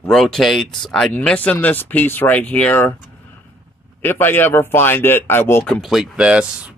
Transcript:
Rotates. I'm missing this piece right here. If I ever find it, I will complete this.